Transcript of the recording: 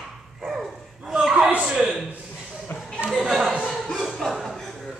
Location!